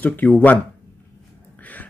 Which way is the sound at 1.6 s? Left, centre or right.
Left.